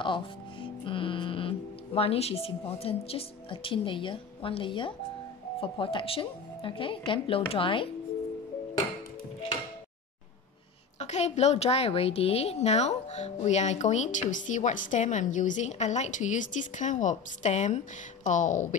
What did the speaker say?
Of varnish is important, just a thin layer, one layer for protection. Okay, then blow dry. Okay, blow dry already. Now we are going to see what stamp I'm using. I like to use this kind of stamp with